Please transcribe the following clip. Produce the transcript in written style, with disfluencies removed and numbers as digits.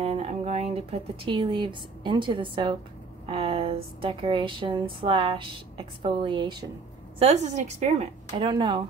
And I'm going to put the tea leaves into the soap as decoration slash exfoliation. So this is an experiment. I don't know.